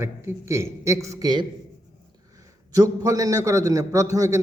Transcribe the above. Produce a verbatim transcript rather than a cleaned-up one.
একটি কে, এক্স কে। যোগফল নির্ণয় করার জন্য প্রথমে কিন্তু।